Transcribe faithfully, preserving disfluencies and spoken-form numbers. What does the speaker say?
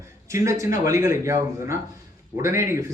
சின்ன சின்ன வலிகள் எங்கேயாவது இருந்ததுன்னா உடனே நீங்கள்.